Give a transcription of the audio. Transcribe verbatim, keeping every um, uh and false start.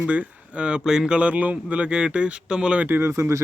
ഉണ്ട്. പ്ലെയിൻ കളറിലും ഇതിലൊക്കെ ആയിട്ട് ഇഷ്ടംപോലെ മെറ്റീരിയൽസ് ഉണ്ട്.